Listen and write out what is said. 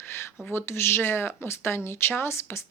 От вже останній час.